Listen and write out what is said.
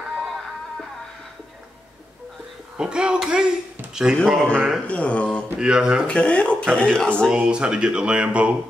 Okay, okay. J man. Yeah. Yeah. Okay, okay. How to get the Rolls, how to get the Lambo.